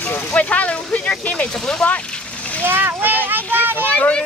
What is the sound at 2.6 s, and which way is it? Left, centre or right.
A child's voice, right.